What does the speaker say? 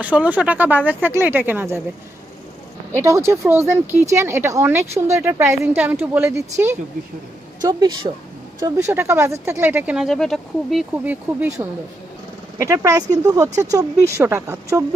1600 টাকা বাজেট থাকলে এটা কেনা যাবে। এটা হচ্ছে ফ্রোজেন কিচেন, এটা অনেক সুন্দর। এটার প্রাইসিংটা আমি একটু বলে দিচ্ছি, 2400। 2400 টাকা বাজেট থাকলে এটা কেনা যাবে। এটা খুবই খুবই খুবই সুন্দর। এটার প্রাইস কিন্তু হচ্ছে 2400 টাকা।